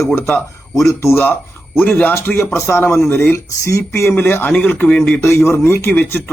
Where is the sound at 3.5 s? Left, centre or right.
Left.